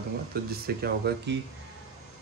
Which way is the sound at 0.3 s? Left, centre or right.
Right.